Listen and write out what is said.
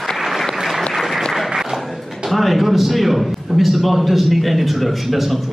Hi, good to see you. Mr. Balk doesn't need any introduction, that's not for.